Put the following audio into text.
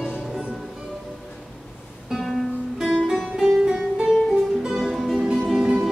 (no speech)